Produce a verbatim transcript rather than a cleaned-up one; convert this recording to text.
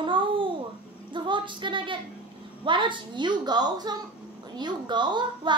No! The roach's gonna get... Why don't you go? Some you go while